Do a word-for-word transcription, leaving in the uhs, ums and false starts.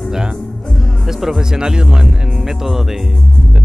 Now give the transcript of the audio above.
¿Verdad? Es profesionalismo en, en método de, de